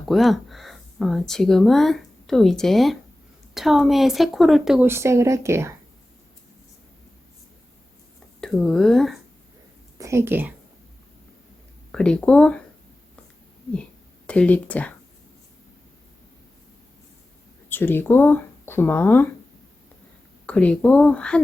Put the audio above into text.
고요. 지금은 또 이제 처음에 세 코를 뜨고 시작을 할게요. 둘, 세 개. 그리고 들립자 줄이고 구멍, 그리고 하나.